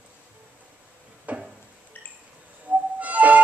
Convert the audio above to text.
(no speech)